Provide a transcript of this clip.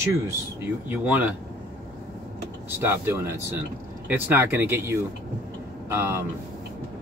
Choose. You want to stop doing that sin. It's not going to get you.